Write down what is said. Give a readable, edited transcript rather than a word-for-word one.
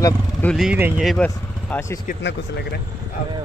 मतलब धुली ही नहीं है बस। आशीष कितना कुछ लग रहा है।